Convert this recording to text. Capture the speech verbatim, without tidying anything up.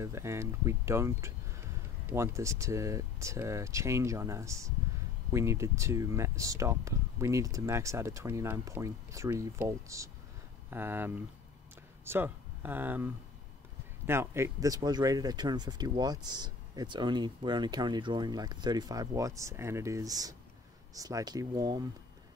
And we don't want this to, to change on us. We needed to ma- stop. We needed to max out at twenty-nine point three volts. Um, so um, now it, this was rated at two hundred fifty watts. It's only we're only currently drawing like thirty-five watts, and it is slightly warm.